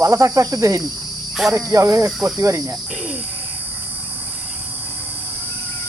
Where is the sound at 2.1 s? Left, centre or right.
Centre.